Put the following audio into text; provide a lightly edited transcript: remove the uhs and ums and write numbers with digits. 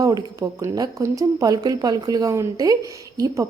ఉడికిపోకుండా కొంచెం పలుకులు పలుకులుగా ఉంటే ఈ పప్పు.